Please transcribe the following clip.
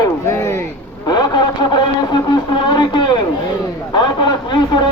లోకరక్షకుడైన యేసుక్రీస్తు వారికి, పాపుల స్నేహితుడైన.